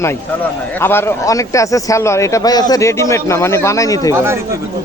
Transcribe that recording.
নাই। আবার অনেকটা আছে সালোয়ার, এটা ভাই আছে রেডিমেড না, মানে বানাই নিতে হবে।